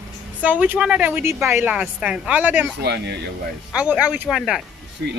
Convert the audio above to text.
So which one of them we did buy last time? All of them. This one here, your wife. Which one that? Sweet.